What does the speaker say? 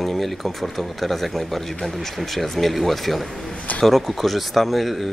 Nie mieli komfortowo, teraz jak najbardziej będą już ten przejazd mieli ułatwiony. Co roku korzystamy.